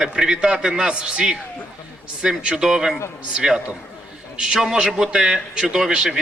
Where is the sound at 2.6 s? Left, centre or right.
Centre.